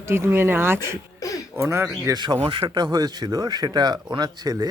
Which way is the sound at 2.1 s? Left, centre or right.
Right.